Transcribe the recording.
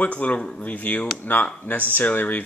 Quick little review, not necessarily a review.